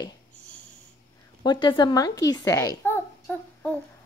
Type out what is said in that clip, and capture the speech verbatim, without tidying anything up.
What does a monkey say? Oh, oh, oh.